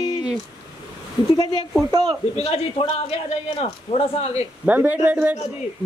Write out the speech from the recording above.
दीपिका जी एक फोटो। दीपिका जी थोड़ा आगे आ जाइए ना, थोड़ा सा आगे। Ma'am wait wait wait.